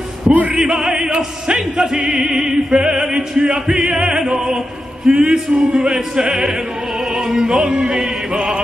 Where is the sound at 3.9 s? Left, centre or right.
Centre.